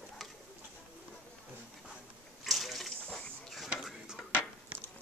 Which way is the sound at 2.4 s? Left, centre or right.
Centre.